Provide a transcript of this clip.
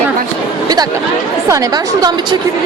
Bir dakika. Bir saniye ben şuradan bir çekebilirim.